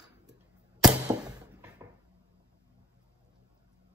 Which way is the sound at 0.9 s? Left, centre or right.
Centre.